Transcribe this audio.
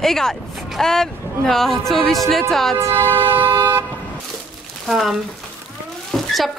Egal. Ja, Tobi schlittert. Ich habe